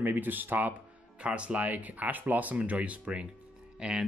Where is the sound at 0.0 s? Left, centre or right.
Right.